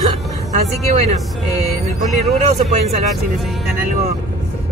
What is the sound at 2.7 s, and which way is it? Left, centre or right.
Speech, right.